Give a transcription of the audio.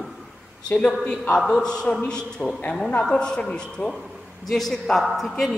সে লোকটি আদর্শনিষ্ঠ, এমন আদর্শনিষ্ঠ যে সে তার থেকে।